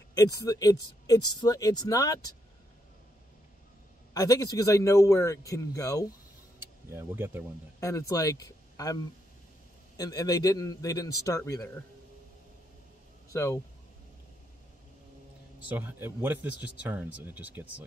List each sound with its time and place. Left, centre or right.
0.1 s speech: centre
4.1 s speech: centre
6.9 s speech: centre
7.8 s speech: centre
13.3 s speech: centre
15.7 s speech: centre